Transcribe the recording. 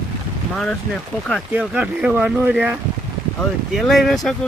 માણસને ખોખા તેલ કાઢે એવા ન રહ્યા, હવે તેલય વેચાતું.